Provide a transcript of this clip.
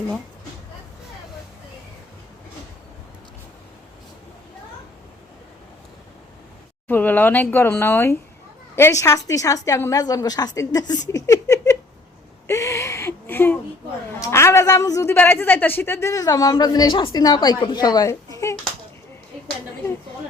দুপুরবেলা অনেক গরম না? ওই এই শাস্তি শাস্তি আমি মেজবানকে শাস্তি দিতেছি। আমরা যাবো যদি বেড়াইতে যাই তা শীতের দিনে যাবো, আমরা যদি শাস্তি না পাই কোনো সবাই।